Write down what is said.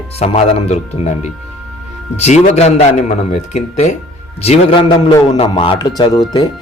సమాధానం దొరుకుతుందండి. జీవగ్రంథాన్ని మనం వెతికితే, జీవగ్రంథంలో ఉన్న మాటలు చదివితే